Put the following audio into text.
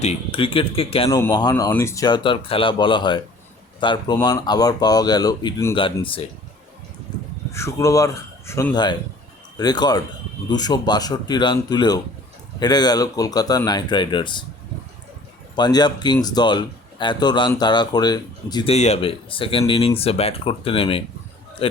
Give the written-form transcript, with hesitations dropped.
ক্রিকেটকে কেন মহান অনিশ্চয়তার খেলা বলা হয়, তার প্রমাণ আবার পাওয়া গেল ইডেন গার্ডেন্সে। শুক্রবার সন্ধ্যায় রেকর্ড 262 রান তুলেও হেরে গেল Kolkata night Riders. Punjab Kings দল এত রান তাড়া করে জিতে যাবে সেকেন্ড ইনিংসে ব্যাট করতে নেমে।